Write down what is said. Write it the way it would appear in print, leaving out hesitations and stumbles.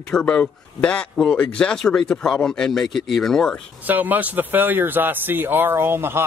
Turbo, that will exacerbate the problem and make it even worse. So most of the failures I see are on the hot